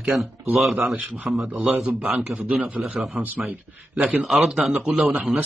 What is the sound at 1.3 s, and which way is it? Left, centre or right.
A man's voice, centre.